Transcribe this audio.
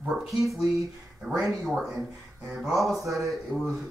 Keith Lee and Randy Orton, but all of a sudden it was.